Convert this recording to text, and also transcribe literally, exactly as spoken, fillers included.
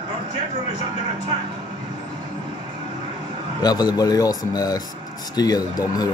Our general is under attack. I det här fallet var det jag som är styr dem hur.